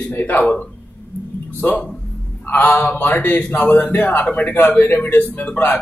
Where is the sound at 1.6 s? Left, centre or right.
Left.